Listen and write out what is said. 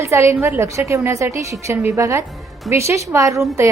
हालचालींवर लक्ष ठेवण्यासाठी शिक्षण विभागात विशेष वॉर रूम तयार.